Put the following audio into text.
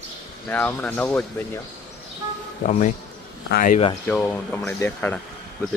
ને આ હમણાં નવો જ બન્યો. તો અમે આ આવ્યા, જો હું તમને દેખાડા બધું.